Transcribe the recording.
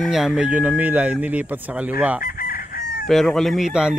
Niya medyo namilay, nilipat sa kaliwa. Pero kalimitan,